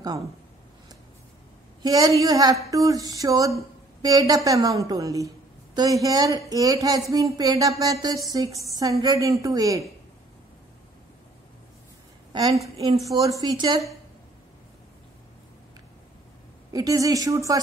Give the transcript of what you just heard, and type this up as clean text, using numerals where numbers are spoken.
Account. Here you have to show paid up amount only. So here 8 has been paid up at 600 into 8, and in forfeiture it is issued for.